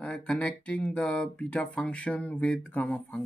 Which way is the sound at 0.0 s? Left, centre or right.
Left.